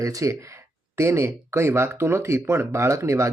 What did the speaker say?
છે. તેને કંઈ વાગતું નથી, પણ બાળકને વાગી.